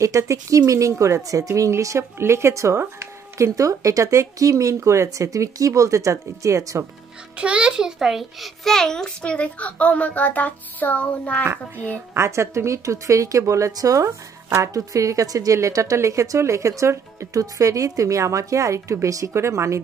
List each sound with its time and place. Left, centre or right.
0.0 s a woman's voice: right
1.5 s a woman's voice: right
2.1 s a woman's voice: right
2.8 s a sound: right
3.5 s a woman's voice: right
7.3 s a child's voice: centre
8.6 s a woman's voice: centre
11.4 s speech: right
12.1 s a woman's voice: right
17.3 s a woman's voice: right
19.3 s a woman's voice: right